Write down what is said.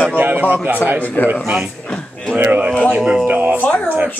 A guy that went to high school with me. They were like, he moved to Austin, Texas.